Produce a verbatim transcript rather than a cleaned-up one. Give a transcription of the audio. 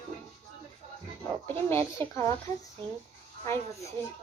Ó, primeiro você coloca assim, aí você